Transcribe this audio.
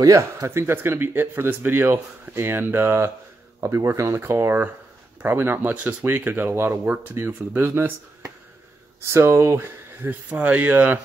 But yeah, I think that's going to be it for this video, and I'll be working on the car. Probably not much this week. I got a lot of work to do for the business. So if I